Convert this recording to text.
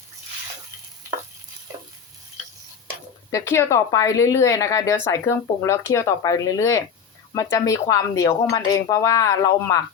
เดี๋ยวเคี่ยวต่อไปเรื่อยๆนะคะ เดี๋ยวใส่เครื่องปรุงแล้วเคี่ยวต่อไปเรื่อยๆ มันจะมีความเหนียวของมันเองเพราะว่าเราหมัก